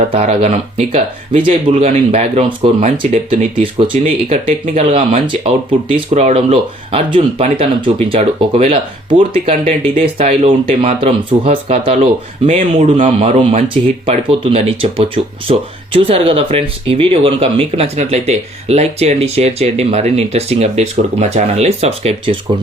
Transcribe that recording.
తారాగణం. ఇక Vijay Bulganin background score మంచి depth ని తీసుకొచ్చింది. ఇక టెక్నికల్ గా మంచి అవుట్పుట్ తీసుకురావడంలో అర్జున్ పనితనం చూపించాడు. ఒకవేళ పూర్తి కంటెంట్ ఇదే స్థాయిలో ఉంటే మాత్రం సుహాస్ ఖాతాలో మే 3న మరో మంచి హిట్ పడిపోతుందని చెప్పొచ్చు. సో చూసారు కదా ఫ్రెండ్స్, ఈ వీడియో కనుక మీకు నచ్చినట్లయితే లైక్ చేయండి, షేర్ చేయండి. మరిన్ని ఇంట్రెస్టింగ్ అప్డేట్స్ కొరకు మా ఛానల్ని సబ్స్క్రైబ్ చేసుకోండి.